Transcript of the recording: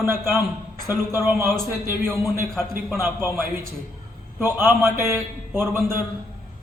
કામ શરૂ કરવામાં આવશે તેવી અમોને ખાતરી પણ આપવામાં આવી છે. તો આ માટે પોરબંદર.